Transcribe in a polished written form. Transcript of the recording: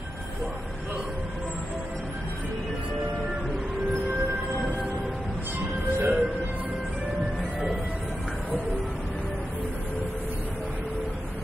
转正，起身。